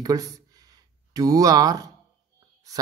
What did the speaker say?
Equals 2r.